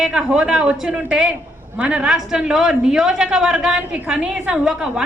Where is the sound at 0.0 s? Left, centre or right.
Centre.